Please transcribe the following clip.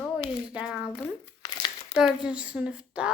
O yüzden aldım. Dördüncü sınıfta.